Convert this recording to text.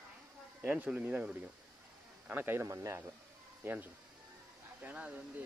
ஏன்னு சொல்லு, நீ தான் கண்டுபிடிக்கணும். ஆனால் கையில் மண்ணே ஆகலை, ஏன்னு சொல்லு. ஏன்னா அது வந்து.